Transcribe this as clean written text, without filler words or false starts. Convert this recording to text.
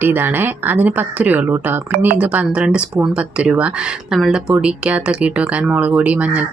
ഇതാണ്. അതിന് 10 രൂപയുള്ളൂ കേട്ടോ. പിന്നെ ഇത് 12 സ്പൂൺ 10 രൂപ. നമ്മളുടെ പൊടിക്കകത്തൊക്കെ ഇട്ട് വെക്കാൻ മുളക് പൊടി, മഞ്ഞൾ.